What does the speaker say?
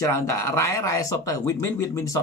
ច្រើនតែរ៉ែរ៉ែសុទ្ធទៅ វីតាមីនវីតាមីនសុទ្ធ។